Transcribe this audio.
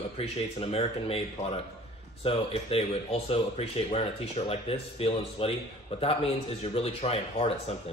Appreciates an American-made product. So if they would also appreciate wearing a t-shirt like this, feeling sweaty, what that means is you're really trying hard at something.